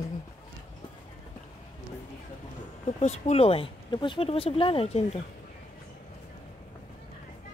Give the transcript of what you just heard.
2010 eh? 2010, 2011 lah macam tu.